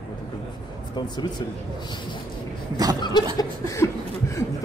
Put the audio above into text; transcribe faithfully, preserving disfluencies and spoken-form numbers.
В танце рыцарей. Да.